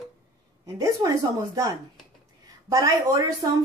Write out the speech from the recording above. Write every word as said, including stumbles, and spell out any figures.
And this one is almost done. But I ordered some.